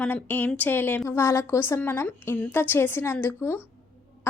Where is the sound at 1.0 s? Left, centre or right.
Left.